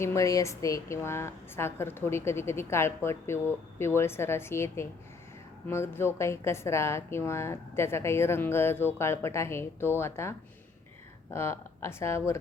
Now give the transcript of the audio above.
मळी असते किंवा साखर थोडी कधी कधी काळपट पिवळसर अशी येते. मग जो काही कचरा किंवा त्याचा काही रंग जो काळपट आहे तो आता असा वर.